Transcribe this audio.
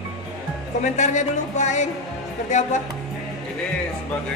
Komentarnya dulu Pak Eng, seperti apa? Ini sebagai